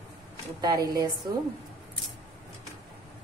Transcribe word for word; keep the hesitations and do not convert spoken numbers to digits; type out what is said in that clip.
ઉતારી લેશું.